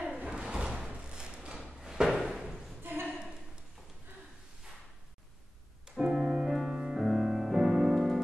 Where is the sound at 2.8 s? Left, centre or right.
Right.